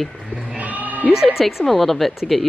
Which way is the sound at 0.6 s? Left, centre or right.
Right.